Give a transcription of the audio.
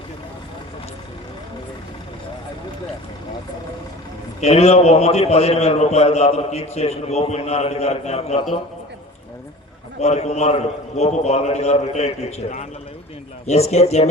ఎనిమిదవ బహుమతి 15,000 రూపాయల దాతలు కీర్తిశేషులు గోపు ఇన్నారెడ్డి గారి జ్ఞాపకార్థం వారి కుమారుడు గోపు బాలరెడ్డి గారు, retired teacher. SK.